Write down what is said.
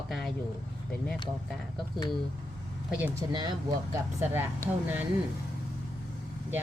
กาอยู่ เป็นแม่กอกา ก็คือ พยัญชนะบวกกับสระเท่านั้น